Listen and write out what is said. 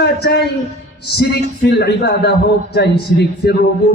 চাই শিরিক ফিল ইবাদা হোক, চাই শিরিক ফির।